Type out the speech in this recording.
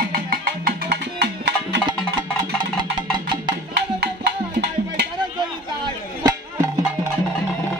போட்டி போட்டி.